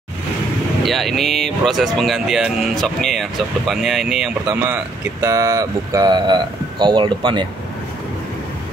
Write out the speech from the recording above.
Ya, ini proses penggantian soknya ya, sok depannya. Ini yang pertama kita buka kowel depan ya.